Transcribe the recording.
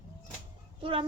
Dur.